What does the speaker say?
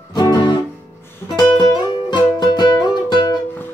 (no speech)